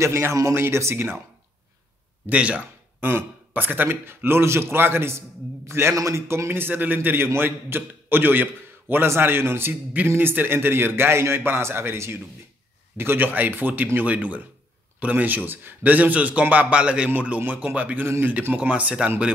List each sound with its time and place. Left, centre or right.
0.0 s a man's voice: right
2.2 s a man's voice: right
3.0 s a man's voice: right; by 19.3 s centre